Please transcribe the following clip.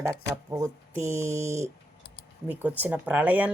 పడకపోతే మీకు వచ్చిన ప్రళయం.